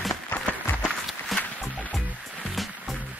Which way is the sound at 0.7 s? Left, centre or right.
Left.